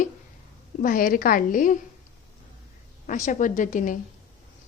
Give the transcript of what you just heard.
बाहेर काढली अशा पद्धतीने.